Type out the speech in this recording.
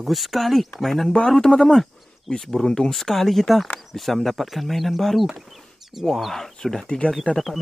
Bagus sekali, mainan baru teman-teman. Wih, beruntung sekali kita bisa mendapatkan mainan baru. Wah, sudah tiga kita dapat.